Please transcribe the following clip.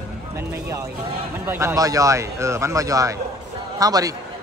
มันไม่ย่อย มันบ่ย่อย มันบ่ย่อย เออ มันบ่ย่อย เฮาบ่ได้